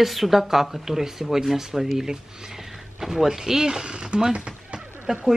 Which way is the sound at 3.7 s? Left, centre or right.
Right.